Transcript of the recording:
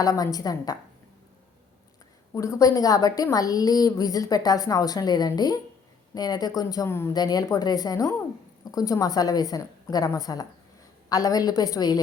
మంచిదంట. ఉడికిపోయింది కాబట్టి మళ్ళీ విజిల్ పెట్టాల్సిన అవసరం లేదండి. నేనైతే కొంచెం ధనియాల పౌడర్ వేసాను, కొంచెం మసాలా వేసాను, గరం మసాలా. అల్లం వెల్లుల్లి పేస్ట్ వేయలేదు.